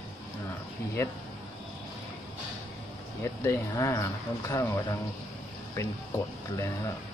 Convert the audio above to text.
pH ได้5ค่อนข้างออกทาง เป็นกรดเลยนะครับ